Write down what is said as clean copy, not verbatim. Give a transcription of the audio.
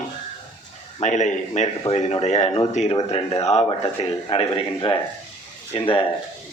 மயிலை மேற்கு பகுதியினுடைய 122 ஆ வட்டத்தில் நடைபெறுகின்ற இந்த